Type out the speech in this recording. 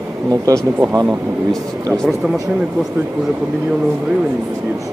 Ну, теж непогано, 200, 300. А просто машини коштують вже по мільйону гривень і більше.